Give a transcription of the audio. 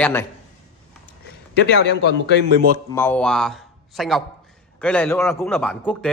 Đen này. Tiếp theo thì em còn một cây 11 màu xanh ngọc. Cây này nó cũng là bản quốc tế.